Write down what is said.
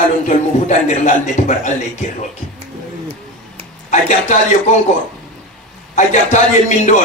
A loŋ ntolu mu futandirilaalu le ti, bari Ala le ye keeroo ke. A jarita ali ye konkoo, a jarita ali ye mindoo.